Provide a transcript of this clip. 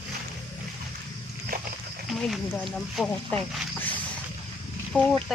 My God, ang putek. Putek.